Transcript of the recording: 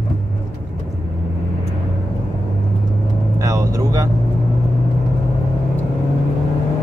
Evo druga.